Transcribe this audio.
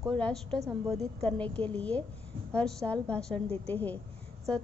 को राष्ट्र संबोधित करने के लिए हर साल भाषण देते हैं।